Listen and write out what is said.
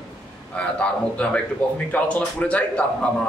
তার মধ্যে আমরা একটু প্রথমে একটু আলোচনা করে যাই, তারপর আমরা।